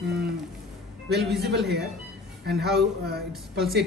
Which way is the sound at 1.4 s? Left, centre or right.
Right.